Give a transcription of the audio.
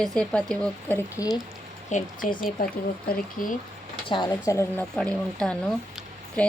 చేసే ప్రతి ఒక్కరికి, హెల్ప్ చేసే ప్రతి ఒక్కరికి చాలా చాలా రుణపడి ఉంటాను.